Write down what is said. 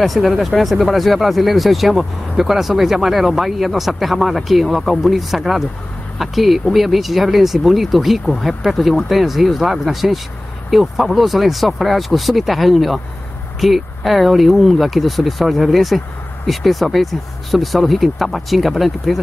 Cidadão da Esperança, meu Brasil é brasileiro, eu te amo, meu coração verde e amarelo, Bahia, nossa terra amada aqui, um local bonito e sagrado. Aqui, o meio ambiente de Revelhense, bonito, rico, repleto de montanhas, rios, lagos, nascentes, e o fabuloso lençol freático subterrâneo, que é oriundo aqui do subsolo de Revelhense, especialmente subsolo rico em tabatinga branca e preta.